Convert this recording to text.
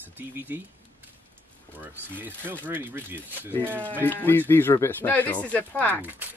It's a DVD or a CD. It feels really rigid. These are a bit special. No, this is a plaque.